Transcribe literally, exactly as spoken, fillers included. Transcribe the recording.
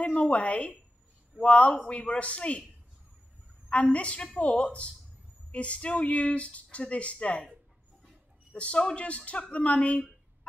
Him away while we were asleep. And this report is still used to this day. The soldiers took the money.